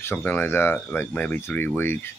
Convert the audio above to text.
Something like that, like maybe 3 weeks.